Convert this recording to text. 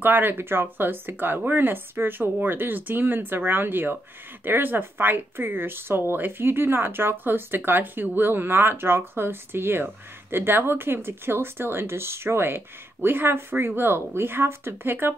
Got to draw close to God. We're in a spiritual war. There's demons around you. There's a fight for your soul. If you do not draw close to God, he will not draw close to you. The devil came to kill, steal, and destroy. We have free will. We have to pick up